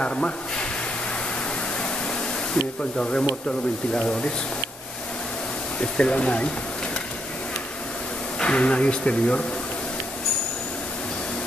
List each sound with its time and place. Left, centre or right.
0.0 s speech: centre
1.8 s pink noise: centre
3.9 s speech: centre
5.8 s speech: left
8.4 s speech: left